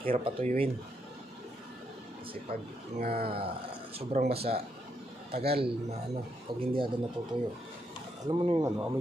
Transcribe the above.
Hirap patuyuin. Kasi pag nga sobrang basa, tagal na ano, pag hindi agad natutuyo. Alam mo na yung ano, amoy.